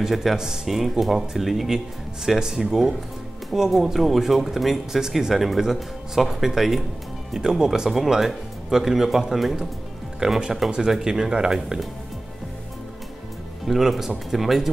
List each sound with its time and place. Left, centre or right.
0.1 s speech: centre
10.2 s speech: centre
13.7 s speech: centre